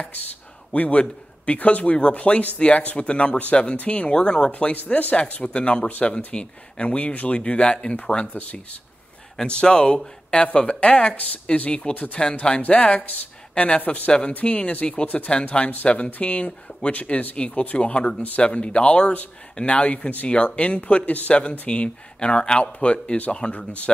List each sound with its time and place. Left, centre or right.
0.7 s speech: left
4.1 s speech: left
6.1 s speech: left
9.5 s speech: left
17.6 s speech: left
21.4 s speech: left